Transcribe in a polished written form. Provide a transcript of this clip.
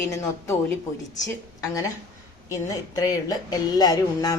പിന്നെ നൊത്തോലി പൊരിച്ച്. അങ്ങനെ ഇന്ന് ഇത്രയേ ഉള്ളൂ. എല്ലാവരും ഉണ്ണാൻ.